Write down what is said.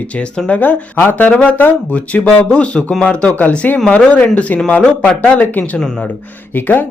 చేస్తుండగా ఆ తర్వాత బుచ్చిబాబు సుకుమార్తో కలిసి మరో 2 సినిమాలు పట్టాలెక్కించనున్నాడు. ఇక